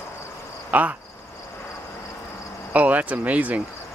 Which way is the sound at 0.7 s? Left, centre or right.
Right.